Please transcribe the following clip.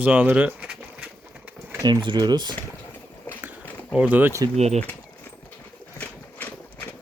Buzağları emziriyoruz. Orada da kedileri.